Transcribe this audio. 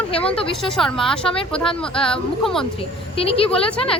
হিমন্ত বিশ্ব শর্মা, আসামের প্রধান মুখ্যমন্ত্রী, তিনি কি বলেছেন?